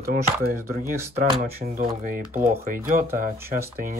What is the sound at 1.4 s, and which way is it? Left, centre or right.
Speech, right.